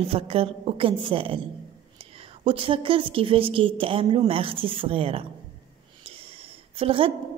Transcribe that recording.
نفكر وكنسائل، وتفكرت كيفاش كيتعاملوا مع أختي الصغيرة. في الغد.